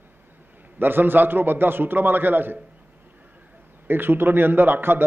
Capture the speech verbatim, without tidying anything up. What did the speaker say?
દર્શન શાસ્ત્રો બધા સૂત્રમાં લખેલા છે. એક સૂત્રની અંદર આખા.